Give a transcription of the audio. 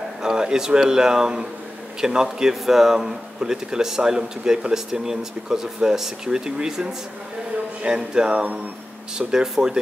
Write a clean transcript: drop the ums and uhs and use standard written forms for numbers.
Israel cannot give political asylum to gay Palestinians because of security reasons, and so therefore they